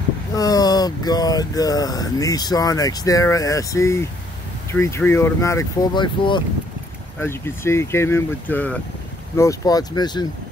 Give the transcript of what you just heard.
Oh God, Nissan Xterra SE 3.3 automatic 4x4. As you can see, it came in with nose parts missing.